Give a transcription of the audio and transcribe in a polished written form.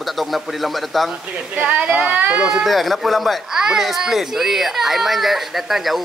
Tak tahu kenapa dia lambat datang. Tak ada. Tolong cerita kenapa lambat? Boleh explain? Sorry, Aiman datang jauh.